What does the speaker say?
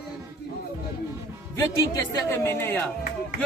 Vieux King Kester Emeneya.